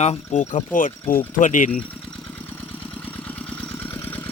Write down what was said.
นาะ ปลูกข้าวโพด ปลูกถั่วดิน